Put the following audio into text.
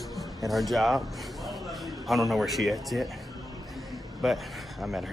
At her job. I don't know where she at yet, but I'm at her.